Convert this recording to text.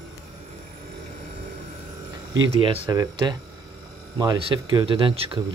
Bir diğer sebep de maalesef gövdeden çıkabiliyor.